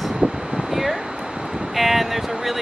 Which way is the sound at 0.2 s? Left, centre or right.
Right.